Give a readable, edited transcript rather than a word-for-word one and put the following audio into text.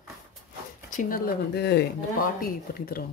சின்னதில் வந்து எங்கள் பாட்டி பண்ணி தருவாங்க.